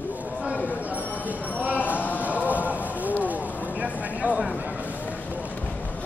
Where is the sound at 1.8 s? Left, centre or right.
Left.